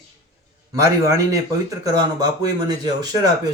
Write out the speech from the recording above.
મારી વાણીને પવિત્ર કરવાનો બાપુએ મને જે અવસર આપ્યો.